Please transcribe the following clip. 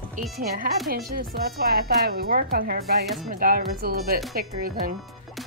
18.5 inches, so that's why I thought it would work on her, but I guess my daughter was a little bit thicker than